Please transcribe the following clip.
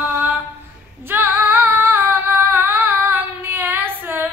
Canan diye.